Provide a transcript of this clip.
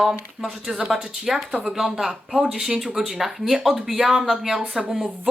Możecie zobaczyć, jak to wygląda po 10 godzinach. Nie odbijałam nadmiaru sebumu w